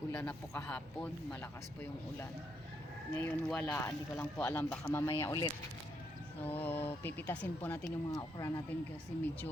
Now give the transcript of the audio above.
Ulan na po kahapon, malakas po yung ulan. Ngayon wala, hindi ko lang po alam, baka mamaya ulit. So, pipitasin po natin yung mga okra natin kasi medyo